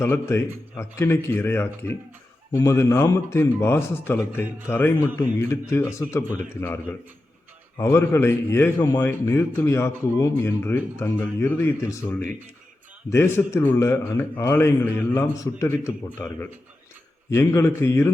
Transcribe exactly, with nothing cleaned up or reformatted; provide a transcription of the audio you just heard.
ஸ்தலத்தை அக்கினிக்கு இரையாக்கி உமது நாமத்தின் வாசஸ்தலத்தை தரை மட்டும் இடித்து அசுத்தப்படுத்தினார்கள். அவர்களை ஏகமாய் நிர்த்தூளியாக்குவோம் என்று தங்கள் இருதயத்தில் சொல்லி தேசத்தில் உள்ள அனை ஆலயங்களை எல்லாம் சுட்டெரித்து போட்டார்கள். எங்களுக்கு.